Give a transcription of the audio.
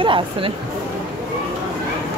Graça, né?